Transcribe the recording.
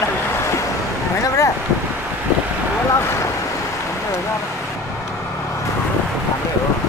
होइन ब्रा?